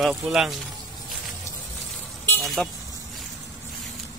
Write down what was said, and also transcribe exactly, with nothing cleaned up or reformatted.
Bawa pulang. Mantap.